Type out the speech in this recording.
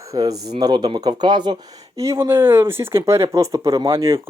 З народами Кавказу. І вони, Російська імперія просто переманює.